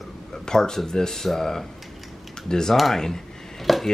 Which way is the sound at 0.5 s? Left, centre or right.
Left.